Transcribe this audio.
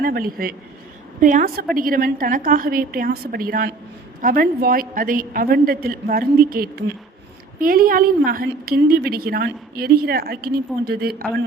வழிகள். பிரயாசப்படுகிறவன் தனக்காகவே பிரயாசப்படுகிறான். அவன் வாய் அதை அவனிடத்தில் வருந்தி கேட்கும். பேலியாளின் மகன் கிண்டி விடுகிறான். எரிகிற அக்கினி போன்றது அவன்.